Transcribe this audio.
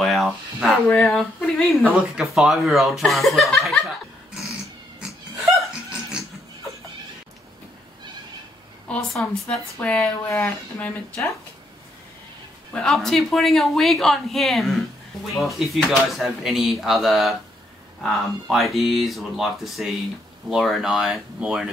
Wow. Nah. Oh wow. What do you mean? I look like a 5-year-old trying to put on makeup. Awesome. So that's where we're at the moment, Jack. We're up to putting a wig on him. Well, if you guys have any other ideas or would like to see Laura and I more in a